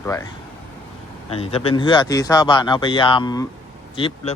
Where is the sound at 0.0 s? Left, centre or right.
Centre.